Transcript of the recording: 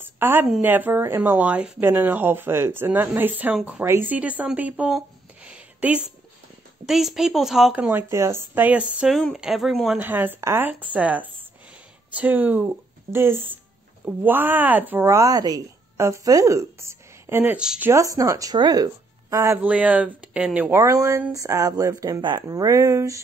I have never in my life been in a Whole Foods, and that may sound crazy to some people. These people talking like this, they assume everyone has access to this wide variety of foods, and it's just not true. I've lived in New Orleans. I've lived in Baton Rouge.